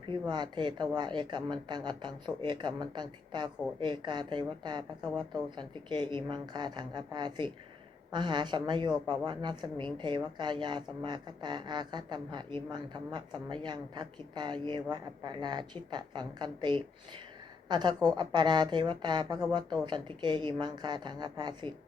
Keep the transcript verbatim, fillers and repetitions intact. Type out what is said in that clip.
ภิวาเทตวาเอกมันตังอัตถังสุเอกมันตังทิตาโขเอกาเทวตาภควโตสันติเกอิมังคาถังอภาสิ มหาสัมมโยปวนัสมิงเทวกายาสมาคตาอาคตัมหะอิมังธัมมะสัมมยังทักขิตาเยวะอปปราชิตะสังกันติ อัทโคอปปราเทวตาภควโตสันติเกอิมังคาถังอภาสิ